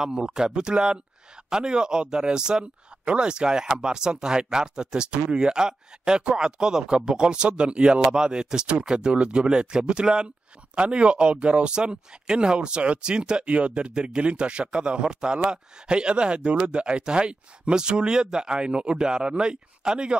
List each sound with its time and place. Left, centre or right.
0.0 s speech: centre